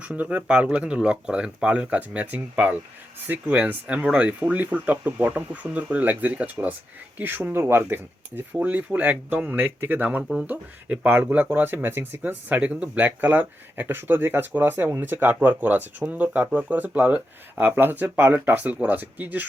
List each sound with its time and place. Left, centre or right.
0.0 s speech: centre